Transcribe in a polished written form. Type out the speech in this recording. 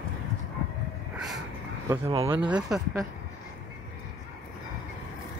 ¿Cómo se llama menos esa?